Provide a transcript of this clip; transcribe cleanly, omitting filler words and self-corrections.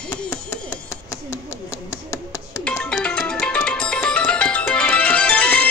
Head and Shoulders 渗透一层深，去屑。